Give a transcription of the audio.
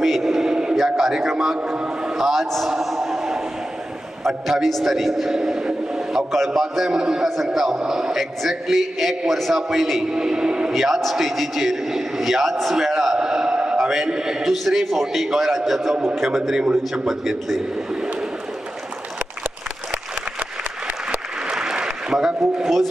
Meet ह्या कार्यक्रमाक आज 28 तारीख. हांव कळपाक जाय म्हणून तुमकां सांगता, एक्झॅक्टली एक वर्सा पयलीं ह्याच स्टेजीचेर ह्याच वेळार हांवें दुसरे फावटी गोंय राज्याचो मुख्यमंत्री म्हणून शपथ घेतली. म्हाका खूब खोस.